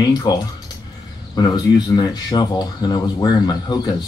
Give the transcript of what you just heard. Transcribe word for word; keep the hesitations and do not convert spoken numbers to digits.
Ankle when I was using that shovel and I was wearing my Hokas.